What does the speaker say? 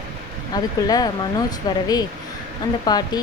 அதுக்குள்ளே மனோஜ் வரவே அந்த பாட்டி.